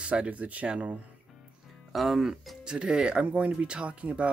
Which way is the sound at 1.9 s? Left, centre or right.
Centre.